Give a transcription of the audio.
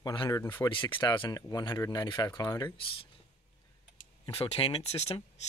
146,195 kilometers. Infotainment system,